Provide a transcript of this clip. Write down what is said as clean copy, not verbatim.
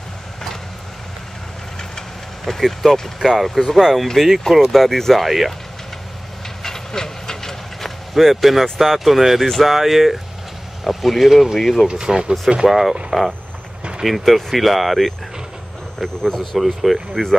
Ma che top car! Questo qua è un veicolo da risaia. Lui è appena stato nelle risaie a pulire il riso, che sono queste qua a interfilari. Ecco, queste sono le sue risaie.